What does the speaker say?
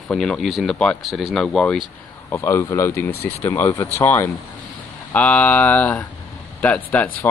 When you're not using the bike, so there's no worries of overloading the system over time. That's fine.